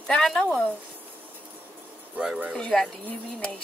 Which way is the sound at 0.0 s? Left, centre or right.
Centre.